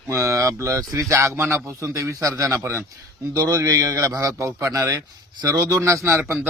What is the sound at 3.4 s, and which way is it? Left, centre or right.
Speech, right.